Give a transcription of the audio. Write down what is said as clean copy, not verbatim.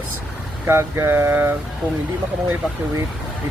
Kag kung hindi man kamo evacuate,